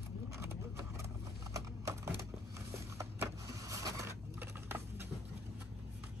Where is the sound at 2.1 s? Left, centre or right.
Centre.